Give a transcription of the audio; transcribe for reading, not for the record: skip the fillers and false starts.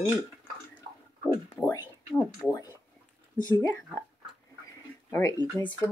Oh boy. Oh boy. Yeah. All right, you guys finish.